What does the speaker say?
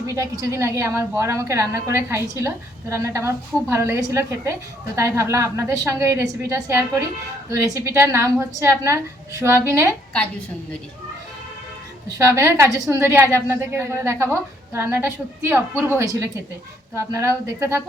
রেসিপিটা কিছুদিন আগে আমার বর আমাকে রান্না করে খাইয়েছিল, তো রান্নাটা আমার খুব ভালো লেগেছিলো খেতে। তো তাই ভাবলাম আপনাদের সঙ্গে এই রেসিপিটা শেয়ার করি। তো রেসিপিটার নাম হচ্ছে আপনার সোয়াবিনের কাজু সুন্দরী। তো সোয়াবিনের কাজু সুন্দরী আজ আপনাদেরকে করে দেখাবো। তো রান্নাটা সত্যি অপূর্ব হয়েছিল খেতে, তো আপনারাও দেখতে থাকুন।